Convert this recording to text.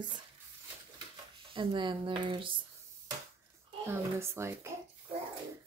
And then there's this like